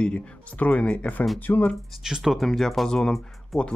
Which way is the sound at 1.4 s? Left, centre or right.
Left.